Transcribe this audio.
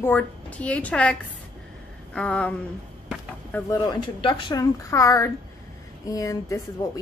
Keyboard THX, a little introduction card, and this is what we